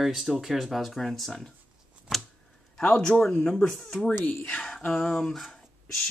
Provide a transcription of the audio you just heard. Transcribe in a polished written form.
Still cares about his grandson. Hal Jordan, number 3.